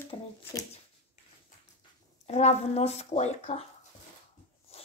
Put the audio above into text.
30. Равно сколько?